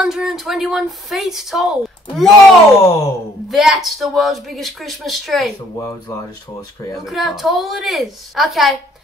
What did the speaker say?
121 feet tall. Whoa! That's the world's biggest Christmas tree. It's the world's largest tallest tree ever. Look at how tall it is. Okay.